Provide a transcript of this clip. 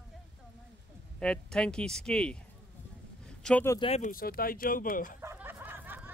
天気好き。ちょっとデブ、そう大丈夫。